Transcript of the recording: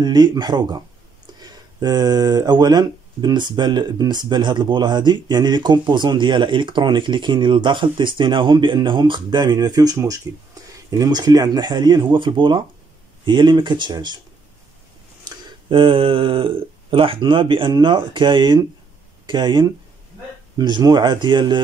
اللي محروقة. اولا بالنسبة لهاد البوله هذه، يعني les composants ديالها électroniques اللي كاينين لداخل تيستيناهم بأنهم خدامين ما فيهمش مشكل. يعني المشكل اللي عندنا حاليا هو في البوله هي اللي ما كتشعلش. لاحظنا بان كاين مجموعة ديال.